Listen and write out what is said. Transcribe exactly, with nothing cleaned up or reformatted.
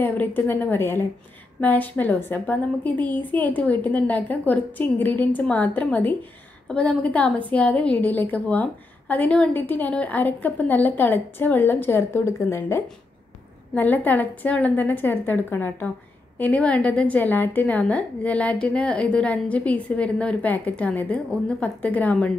Favourite തന്നെ പറയാം അല്ലേ, മാഷ്മെലോസ്. അപ്പോൾ നമുക്കിത് ഈസി ആയിട്ട് വീട്ടിൽ നിന്ന് ഉണ്ടാക്കാം. കുറച്ച് ഇൻഗ്രീഡിയൻസ് മാത്രം മതി. അപ്പോൾ നമുക്ക് താമസിയാതെ വീഡിയോയിലേക്ക് പോവാം. അതിന് വേണ്ടിയിട്ട് ഞാൻ അരക്കപ്പ് നല്ല തിളച്ച വെള്ളം ചേർത്ത് കൊടുക്കുന്നുണ്ട്. നല്ല തിളച്ച വെള്ളം തന്നെ ചേർത്തെടുക്കണം കേട്ടോ. ഇനി വേണ്ടത് ജെലാറ്റിനാണ്. ജെലാറ്റിന് ഇതൊരു അഞ്ച് പീസ് വരുന്ന ഒരു പാക്കറ്റാണിത്. ഒന്ന് പത്ത് ഗ്രാം ഉണ്ട്.